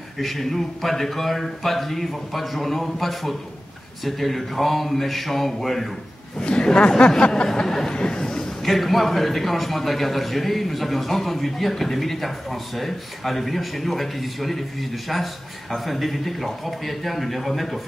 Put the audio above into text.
Et chez nous, pas d'école, pas de livres, pas de journaux, pas de photos. C'était le grand méchant Walou. Quelques mois après le déclenchement de la guerre d'Algérie, nous avions entendu dire que des militaires français allaient venir chez nous réquisitionner des fusils de chasse afin d'éviter que leurs propriétaires ne les remettent aux